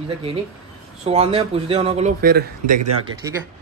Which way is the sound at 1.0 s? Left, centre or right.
Right.